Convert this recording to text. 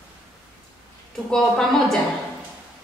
Tuko pamoja?